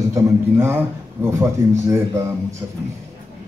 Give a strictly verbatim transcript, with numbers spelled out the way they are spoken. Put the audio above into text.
זאת המנגינה, והופעתי עם זה במוצבים.